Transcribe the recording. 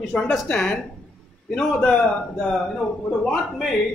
You should understand, what made.